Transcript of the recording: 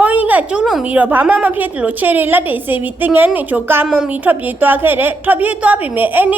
ဘုန်းကြီးကကျူးလွန်ပြီးတော့ဘာမှမဖြစ်တယ်လို့ခြေတွေလက်တွေဆေးပြီးတင်ငန်းတွေချိုကားမောင်းပြီးထွက်ပြေးသွားခဲ့တယ်။ထွက်ပြေးသွားပေမဲ့အဲ့